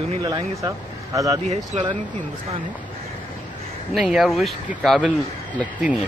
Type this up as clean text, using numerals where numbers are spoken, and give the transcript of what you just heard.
क्यों नहीं लड़ाएंगे साहब? आज़ादी है इस लड़ाने की, हिंदुस्तान है। नहीं यार, वो इसके काबिल लगती नहीं है।